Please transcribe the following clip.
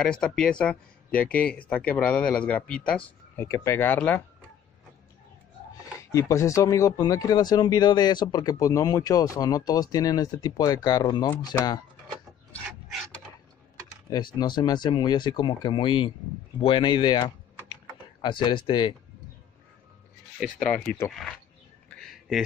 Esta pieza, ya que está quebrada de las grapitas, hay que pegarla. Y pues eso, amigo, pues no he querido hacer un video de eso porque pues no muchos o no todos tienen este tipo de carros, ¿no? O sea, no se me hace muy así como que muy buena idea hacer este trabajito.